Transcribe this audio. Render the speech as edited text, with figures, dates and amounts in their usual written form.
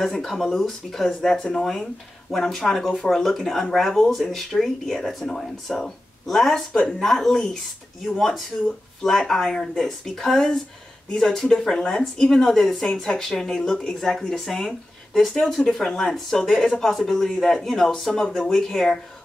Doesn't come loose, because that's annoying. When I'm trying to go for a look and it unravels in the street, yeah, that's annoying. So last but not least, you want to flat iron this, because these are two different lengths. Even though they're the same texture and they look exactly the same, they're still two different lengths. So there is a possibility that, you know, some of the wig hair